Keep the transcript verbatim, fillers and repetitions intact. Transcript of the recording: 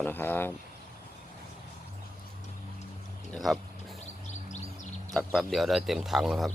นะครับ นะครับ ตักแป๊บเดียวได้เต็มถังแล้วครับ